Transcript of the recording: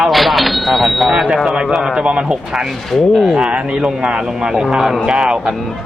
บาท 5,900 จากสมัยก่อนมันจะประมาณ6,000 โอ้ อันนี้ลงมาเหลือ5,900 พัน